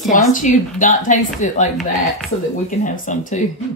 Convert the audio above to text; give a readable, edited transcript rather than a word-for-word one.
Why don't you not taste it like that so that we can have some too?